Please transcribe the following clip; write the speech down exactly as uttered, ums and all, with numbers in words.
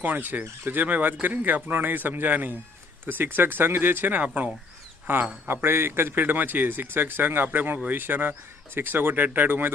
કોણ છે? તો જે મેં વાત કરી ને કે આપણો નહીં સમજ્યા નહીં, તો શિક્ષક સંઘ જે છે ને આપણો, હા, આપણે એક જ ફિલ્ડમાં છીએ, શિક્ષક સંઘ. આપણે પણ ભવિષ્યના શિક્ષકો, ટેટ ટાટ ઉમેદવાર.